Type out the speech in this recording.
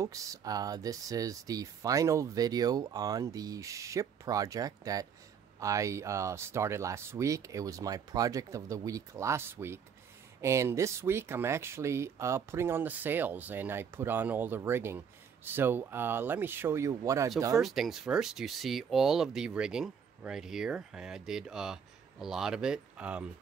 Folks, this is the final video on the ship project that I started last week. It was my project of the week last week. And this week I'm actually putting on the sails and I put on all the rigging. So let me show you what I've done. First things first, you see all of the rigging right here. I did a lot of it.